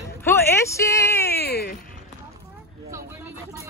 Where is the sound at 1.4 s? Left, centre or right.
Left.